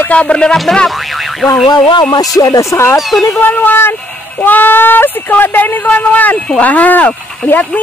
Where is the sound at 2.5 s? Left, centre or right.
Left.